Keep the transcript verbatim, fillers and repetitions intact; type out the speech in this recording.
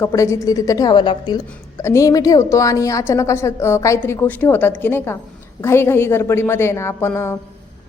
कपडे जिथले तिथे ठेवावे लागतील. नेहमी ठेवतो आणि अचानक अशा काहीतरी गोष्टी होतात की नाही का, घाई घाई गडबडीमध्ये ना आपण.